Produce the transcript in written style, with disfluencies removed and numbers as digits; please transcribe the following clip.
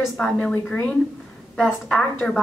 By Millie Green, Best Actor by